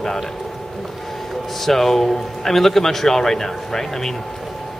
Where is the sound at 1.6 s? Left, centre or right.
Centre.